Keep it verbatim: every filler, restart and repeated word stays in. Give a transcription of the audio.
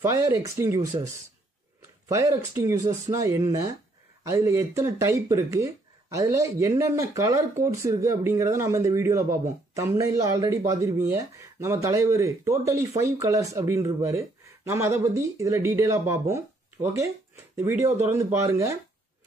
Fire extinguishers. Fire எக்ஸ்டிங்யூசர்ஸ்னால் என்ன, அதில் எத்தனை டைப் இருக்குது, அதில் என்னென்ன கலர் கோட்ஸ் இருக்குது அப்படிங்கிறத நம்ம இந்த வீடியோவில் பார்ப்போம். தம்ப்நெயிலில் ஆல்ரெடி பார்த்துருப்பீங்க, நம்ம தலைவர் totally five colours அப்படின்னு இருப்பார். நம்ம அதை பற்றி இதில் டீட்டெயிலாக பார்ப்போம். ஓகே, இந்த வீடியோவை தொடர்ந்து பாருங்கள்.